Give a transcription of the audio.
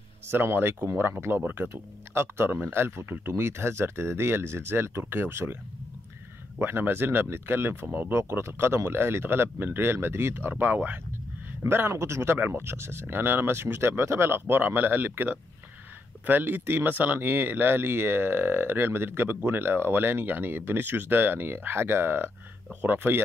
السلام عليكم ورحمة الله وبركاته. أكتر من 1300 هزة ارتدادية لزلزال تركيا وسوريا. وإحنا ما زلنا بنتكلم في موضوع كرة القدم، والأهلي اتغلب من ريال مدريد 4-1. امبارح أنا ما كنتش متابع الماتش أساسا، يعني أنا مش متابع الأخبار، عمال أقلب كده، فلقيت إيه مثلا، إيه الأهلي ريال مدريد جاب الجون الأولاني، يعني فينيسيوس ده يعني حاجة خرافية.